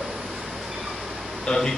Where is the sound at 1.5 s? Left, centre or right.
Left.